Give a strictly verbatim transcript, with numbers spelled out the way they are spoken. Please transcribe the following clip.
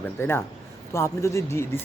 তাই না? তো আপনি যদি।